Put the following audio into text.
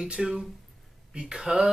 Because.